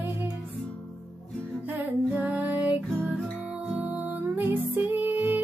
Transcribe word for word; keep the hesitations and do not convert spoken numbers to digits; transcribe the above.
And I could only see.